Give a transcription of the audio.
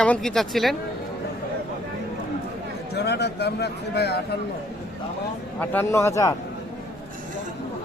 কেমন কি চাচ্ছিলেন? জোড়াটার দাম রাখছি ভাই 58। 58,000।